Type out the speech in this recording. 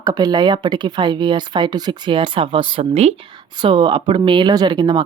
అక్క పెళ్ళయి అప్పటికి 5 years, 5 to 6 years అవ్వొస్తుంది. So అప్పుడు మేలో జరిగింది మా.